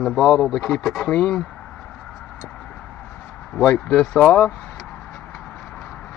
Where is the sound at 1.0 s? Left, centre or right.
Centre.